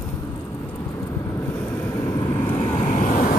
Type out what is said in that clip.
(no speech)